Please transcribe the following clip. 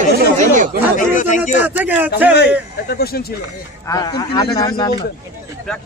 ছাত্র জনতা জেগেছে। একটা কোশ্চেন ছিল।